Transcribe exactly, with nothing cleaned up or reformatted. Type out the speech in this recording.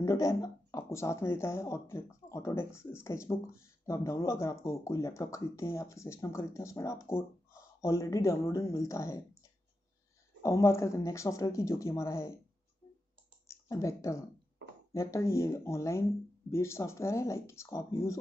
Window ten आपको साथ में देता है ऑटोडेस्क स्केचबुक। जब आप डाउनलोड, अगर आपको कोई लैपटॉप खरीदते हैं या फिर सिस्टम खरीदते हैं, उसमें आपको ऑलरेडी डाउनलोडेड मिलता है। अब हम बात करते हैं नेक्स्ट सॉफ्टवेयर की, जो कि हमारा है वेक्टर। वेक्टर ये online based software है, लाइक इसको आप यूज़।